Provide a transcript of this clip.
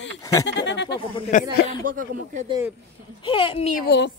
Tampoco, porque mira la gran boca como que es de... Mi boca.